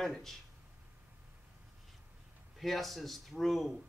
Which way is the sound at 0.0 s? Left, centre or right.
Centre.